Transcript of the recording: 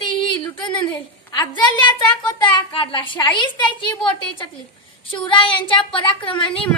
ही लुटून नेली. अफजल्याचा कोता काढला, शाहिस्त्याची बोटे चटली. शिवरायांच्या पराक्रमाने.